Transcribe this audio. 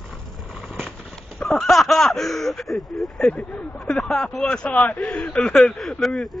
That was high. Look.